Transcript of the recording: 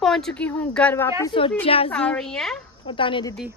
पहुंच चुकी हूँ घर वापस और जैजू और तानिया दीदी।